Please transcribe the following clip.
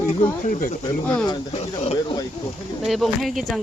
이건 800. 응. 매봉 헬기장.